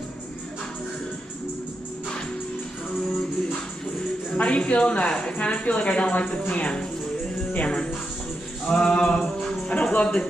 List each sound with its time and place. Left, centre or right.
4.4 s speech: left
8.6 s music: centre
9.7 s speech: left